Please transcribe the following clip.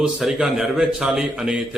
సరిగా నెరవేర్చాలి అని.